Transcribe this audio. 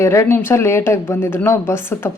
2 ನಿಮಿಷ ಲೇಟಾಗಿ ಬಂದಿದ್ರು ಬಸ್.